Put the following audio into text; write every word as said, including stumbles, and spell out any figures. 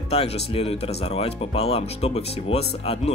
Также следует разорвать пополам, чтобы всего с одной.